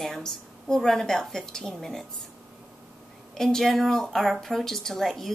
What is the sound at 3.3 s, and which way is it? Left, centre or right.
A woman's voice, centre.